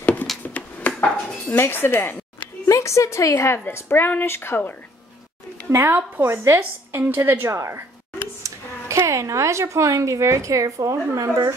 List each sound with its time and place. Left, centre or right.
0.0 s a sound: left
0.4 s dishes: left
1.6 s speech: left
2.7 s speech: left
3.3 s a woman's voice: left
5.7 s a woman's voice: right